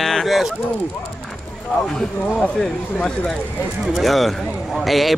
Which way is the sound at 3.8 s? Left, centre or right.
Centre.